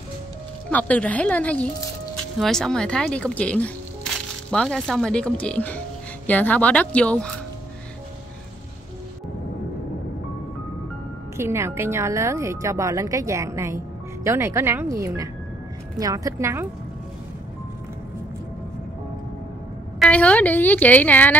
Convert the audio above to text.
Mọc từ rễ lên hay gì? Rồi xong rồi Thái đi công chuyện. Bỏ ra xong rồi đi công chuyện. Giờ Thảo bỏ đất vô. Khi nào cây nho lớn thì cho bò lên cái vàng này. Chỗ này có nắng nhiều nè. Nho thích nắng. Ai hứa đi với chị nè.